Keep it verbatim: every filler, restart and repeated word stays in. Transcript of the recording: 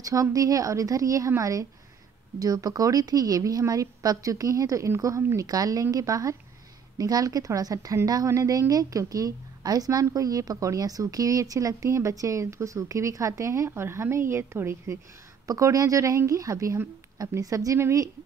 छौंक दी है। और इधर ये हमारे जो पकौड़ी थी ये भी हमारी पक चुकी हैं, तो इनको हम निकाल लेंगे बाहर। निकाल के थोड़ा सा ठंडा होने देंगे, क्योंकि आयुष्मान को ये पकौड़ियाँ सूखी हुई अच्छी लगती हैं, बच्चे इनको सूखी भी खाते हैं। और हमें ये थोड़ी सी पकौड़ियाँ जो रहेंगी अभी हम अपनी सब्ज़ी में भी।